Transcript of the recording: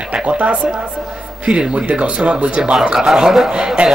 একটা কথা আছে, ফিরের মধ্যে গাউসে পাক বলছে 12 কাতার হবে,